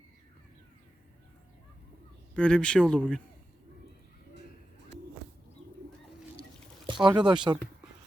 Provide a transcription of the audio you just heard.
Böyle bir şey oldu bugün. Arkadaşlar.